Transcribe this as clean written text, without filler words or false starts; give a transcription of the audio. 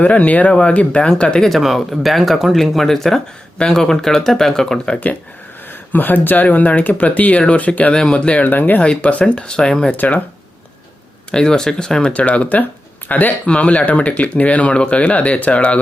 ನೇರವಾಗಿ ಬ್ಯಾಂಕ್ ಖಾತೆಗೆ ಜಮಾ ಆಗುತ್ತೆ. Bank account link ಮಾಡಿರ್ತೀರ, bank account ಕೇಳುತ್ತೆ, ಬ್ಯಾಂಕ್ ಅಕೌಂಟ್ಗೆ ಹಾಕಿ. ಮಹಜ್ಜಾರಿ ಹೊಂದಾಣಿಕೆ ಪ್ರತಿ 2 ವರ್ಷಕ್ಕೆ ಅದೇ ಮೊದಲೇ ಹೇಳ್ದಂಗೆ 5% ಸ್ವಯಂ ಹೆಚ್ಚಳ, 5 ವರ್ಷಕ್ಕೆ ಸ್ವಯಂ ಹೆಚ್ಚಳ ಆಗುತ್ತೆ. ಅದೇ ಮಾಮೂಲಿ ಆಟೋಮೆಟಿಕ್ಲಿ, ನೀವೇನು ಮಾಡಬೇಕಾಗಿಲ್ಲ, ಅದೇ ಹೆಚ್ಚಳ ಆಗುತ್ತೆ.